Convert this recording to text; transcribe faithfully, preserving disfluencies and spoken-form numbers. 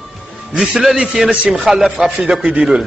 ذي ثلاليتينس يمخالف غف ذاك يديروا.